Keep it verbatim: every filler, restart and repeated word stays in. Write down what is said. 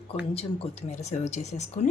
కొంచెం కొత్తిమీర సర్వ్ చేసేసుకుని.